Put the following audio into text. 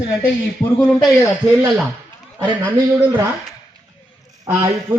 అంటే ఈ పురుగులు ఉంటాయి కదా చేనులల్లా, అరే నన్ను చూడురా, ఈ పురుగు.